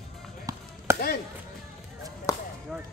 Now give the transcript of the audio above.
10.